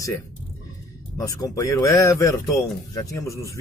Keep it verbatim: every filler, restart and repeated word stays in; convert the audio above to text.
Nosso companheiro Everton, já tínhamos nos